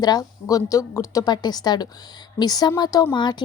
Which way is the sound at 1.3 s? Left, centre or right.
Left.